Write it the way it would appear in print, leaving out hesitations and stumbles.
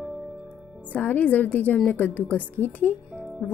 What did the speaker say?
सारी जर्दी जो हमने कद्दूकस की थी।